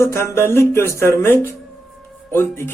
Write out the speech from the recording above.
Tembellik göstermek 12.